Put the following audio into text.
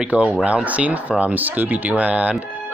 Merry-Go-Round scene from Scooby-Doo and